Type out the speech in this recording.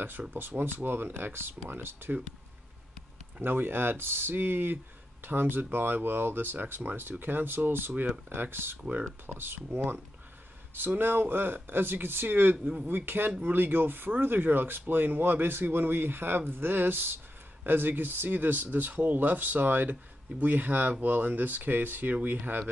X squared plus 1, so we'll have an x minus 2. Now we add c times it by, well, this x minus 2 cancels, so we have x squared plus 1. So now, as you can see, we can't really go further here. I'll explain why. Basically, when we have this, as you can see, this whole left side, we have, well, in this case here, we have